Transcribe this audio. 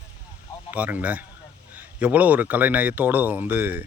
பாருங்களேன், எவ்வளோ ஒரு கலைநயத்தோடு வந்து.